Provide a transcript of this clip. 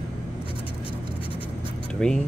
3.